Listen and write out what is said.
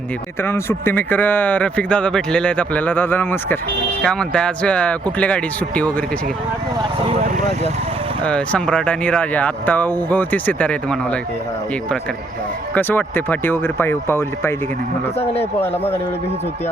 मित्रांनो, सुट्टी मेकर रफिक दादा भेटलेले आहेत आपल्याला. दादा नमस्कार, काय म्हणताय आज कुठल्या गाडीची सुट्टी वगैरे कशी काय? राजा. सम्राट आणि राजा आत्ता उगवते सितारे आहेत म्हणावं लागेल एक प्रकारे. कसं वाटतंय, फाटी वगैरे पाहिली की नाही मला? चांगले आहे पळायला, मागल्या वेळी हीच होती.